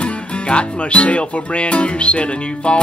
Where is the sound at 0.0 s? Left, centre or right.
Left.